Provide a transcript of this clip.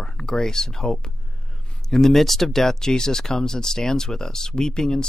and grace and hope. In the midst of death, Jesus comes and stands with us, weeping and